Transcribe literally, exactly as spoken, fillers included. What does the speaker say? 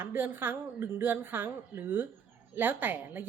เดือนครั้งหนึ่งเดือนครั้งหรือแล้วแต่ระยะ